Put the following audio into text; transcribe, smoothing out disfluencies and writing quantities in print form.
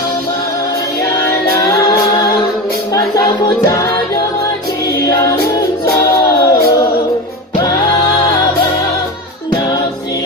Mayala atafutavyo maji ya mto. Baba, nafsi.